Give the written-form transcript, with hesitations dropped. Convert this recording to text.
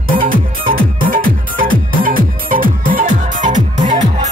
(no speech)